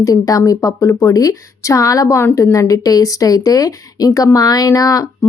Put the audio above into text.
తింటాము ఈ పప్పుల పొడి, చాలా బాగుంటుందండి టేస్ట్ అయితే. ఇంకా మా ఆయన.